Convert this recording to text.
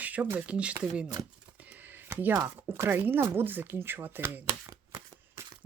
Щоб закінчити війну. Як Україна буде закінчувати війну?